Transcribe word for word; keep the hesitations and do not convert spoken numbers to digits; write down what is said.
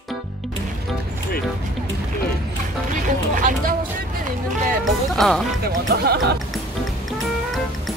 우리 계속 앉아서 쉴 때는 있는데 먹을 어. 때마다.